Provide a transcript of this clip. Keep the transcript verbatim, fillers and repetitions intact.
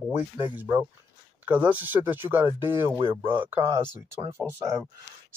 Weak niggas, bro. Cause that's the shit that you gotta deal with, bro. Constantly, twenty-four seven.